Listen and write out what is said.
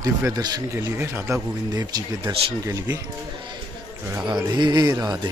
दिव्य दर्शन के लिए, राधा गोविंद देव जी के दर्शन के लिए। राधे राधे।